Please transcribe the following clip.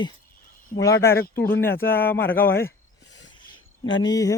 मुळा direct तोडून न्यायचा मार्गावर आहे आणि हे.